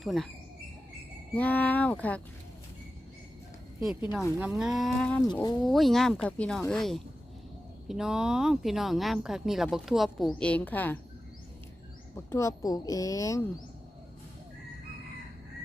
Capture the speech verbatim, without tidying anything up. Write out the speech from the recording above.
พูดนะ งามค่ะ พี่พี่น้องงามงามๆโอ้ยงามค่ะพี่น้องเอ้ย พี่น้องพี่น้องงามค่ะนี่แหละบักทั่วปลูกเองค่ะ บักทั่วปลูกเอง